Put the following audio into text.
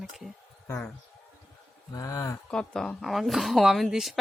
নাকি? হ্যাঁ, না। কত? আমার আমি দিস.